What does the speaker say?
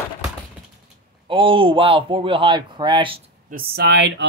Oh, wow. Four-Wheel Hive crashed the side